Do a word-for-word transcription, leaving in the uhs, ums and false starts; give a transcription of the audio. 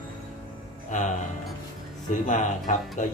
อ่า ซื้อมาครับก็